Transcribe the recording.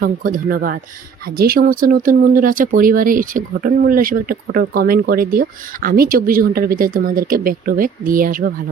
অসংখ্য ধন্যবাদ। আর যে সমস্ত নতুন বন্ধুরা আছে পরিবারে এসে গঠনমূল্য হিসেবে একটা কঠোর কমেন্ট করে দিও, আমি 24 ঘন্টার ভিতরে তোমাদেরকে back to back দিয়ে আসবো ভালো।